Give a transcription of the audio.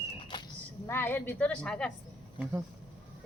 না, এর ভিতরে শাক আছে।